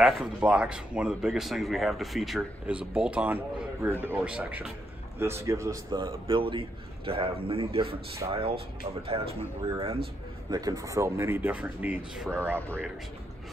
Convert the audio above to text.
Back of the box, one of the biggest things we have to feature is a bolt-on rear door section. This gives us the ability to have many different styles of attachment rear ends that can fulfill many different needs for our operators.